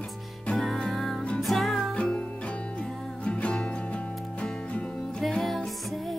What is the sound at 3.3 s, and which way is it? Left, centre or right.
Music, left.